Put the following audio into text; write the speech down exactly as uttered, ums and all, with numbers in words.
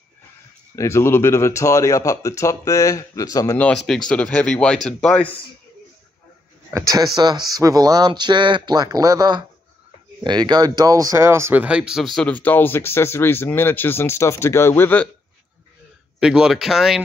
Needs a little bit of a tidy up up the top there, but it's on the nice big sort of heavy weighted base. A Tessa swivel armchair, black leather. There you go, doll's house with heaps of sort of dolls accessories and miniatures and stuff to go with it. Big lot of cane.